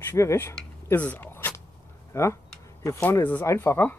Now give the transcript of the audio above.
Schwierig ist es auch. Ja, hier vorne ist es einfacher.